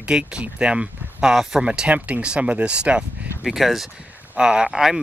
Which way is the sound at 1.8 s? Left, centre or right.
Right.